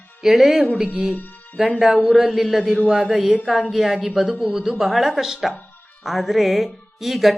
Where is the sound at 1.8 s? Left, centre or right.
Centre.